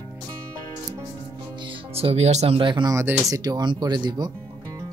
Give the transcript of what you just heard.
So viewers, আমরা এখন আমাদের এসিটি অন করে দিব।